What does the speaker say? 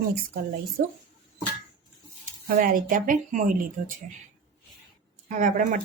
Mix કરી લઈશું. હવે આ રીતે આપણે મોઈ લીધું છે. હવે આપણે.